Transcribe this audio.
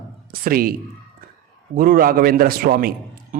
Shri Guru Raghavendra Swami.